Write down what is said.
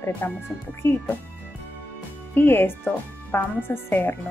Apretamos un poquito y esto vamos a hacerlo.